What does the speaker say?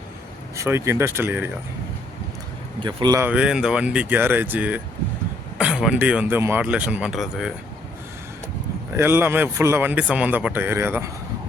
ஷோய்க் industrial area. இங்கே ஃபுல்லாகவே இந்த வண்டி கேரேஜு, வண்டி வந்து மாடுலேஷன் பண்ணுறது எல்லாமே ஃபுல்லாக வண்டி சம்மந்தப்பட்ட ஏரியா தான்.